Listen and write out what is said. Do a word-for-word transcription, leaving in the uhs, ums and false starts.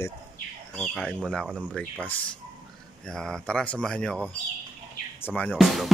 Kain muna ako ng breakfast. Kaya tara, samahan niyo ako. Samahan niyo ako sa loob.